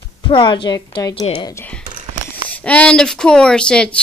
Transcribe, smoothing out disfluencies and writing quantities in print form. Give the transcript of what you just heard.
project I did. And of course, it's